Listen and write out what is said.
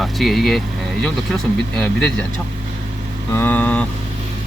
지금 이게 이 정도 키로수는 믿어지지 않죠?